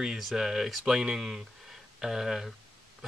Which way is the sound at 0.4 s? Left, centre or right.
Centre.